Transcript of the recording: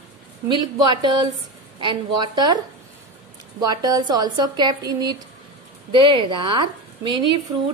Milk bottles and water bottles also kept in it. There are many fruits.